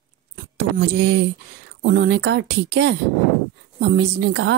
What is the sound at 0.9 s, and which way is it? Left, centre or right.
Speech, right.